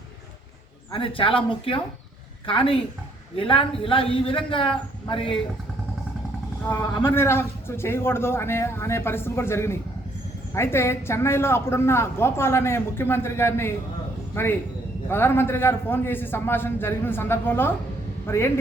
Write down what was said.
అనేది చాలా ముఖ్యం. కానీ ఇలా ఈ విధంగా మరి అమర నిరాహార చేయకూడదు అనే పరిస్థితులు కూడా జరిగినాయి. అయితే చెన్నైలో అప్పుడున్న గోపాల్ అనే ముఖ్యమంత్రి గారిని మరి ప్రధానమంత్రి గారు ఫోన్ చేసి సంభాషణ జరిగిన సందర్భంలో మరి ఏంటి?